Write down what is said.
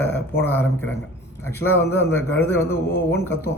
போட ஆரம்பிக்கிறாங்க. ஆக்சுவலாக வந்து அந்த கழுதை வந்து ஓன்னு கத்தும்.